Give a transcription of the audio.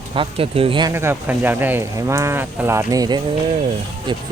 ผักจะถือแห้งนะครับคันอยากได้ให้มาตลาดนี้เด้อ